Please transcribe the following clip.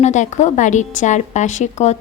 দেখো বাড়ির চারপাশে কত।